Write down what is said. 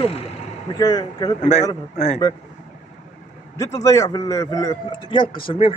جملة كانت نعرفها. بديت تضيع في ينقص الماء.